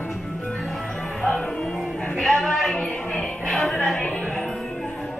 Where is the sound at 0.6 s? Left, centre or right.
Centre; by 2.2 s left.